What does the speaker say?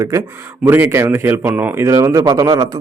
முருங்கைக்காய் வந்து ஹெல்ப் பண்ணும். இதில் வந்து பார்த்தோம்னா ரத்த